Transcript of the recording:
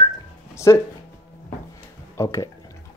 Sit. Okay.